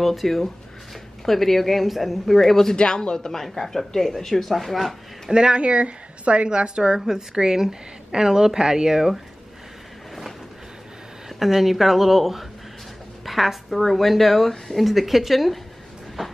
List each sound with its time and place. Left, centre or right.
0.0 s speech: centre
2.7 s speech: centre
5.3 s a woman's voice: right
11.2 s speech: centre
16.2 s a sound: centre